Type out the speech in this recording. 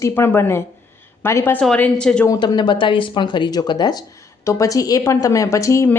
પણ બને. મારી પાસે ઓરેન્જ છે, જો હું તમને બતાવીશ પણ ખરી જો કદાચ. તો પછી એ પણ તમે પછી મેં.